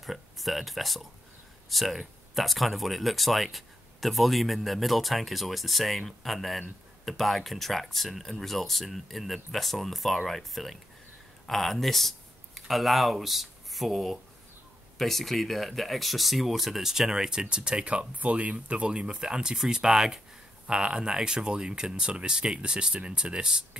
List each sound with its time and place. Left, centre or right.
0.0 s speech: centre